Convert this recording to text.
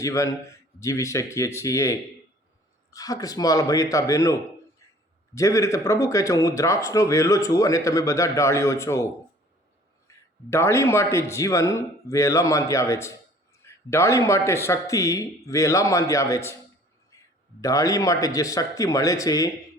જીવન જીવી શકીએ છીએ. હા, ખ્રિસ્તમાં ભાઈ તથા બહેનો, જેવી રીતે પ્રભુ કહે છે, "હું દ્રાક્ષનો વેલો છું અને તમે બધા ડાળીઓ છો." ડાળી માટે જીવન વેલામાંથી આવે છે. ડાળી માટે શક્તિ વેલામાંથી આવે છે. ડાળી માટે જે શક્તિ મળે છે.